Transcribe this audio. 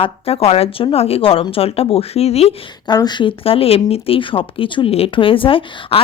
ভাতটা করার জন্য আগে গরম জলটা বসিয়ে দিই, কারণ শীতকালে এমনিতেই সব কিছু লেট হয়ে যায়। আর